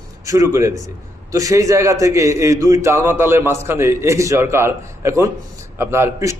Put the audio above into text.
শুরু করে দিছে। তো সেই জায়গা থেকে এই দুই টালমাতালের মাঝখানে এই সরকার এখন আপনার পৃষ্ঠ।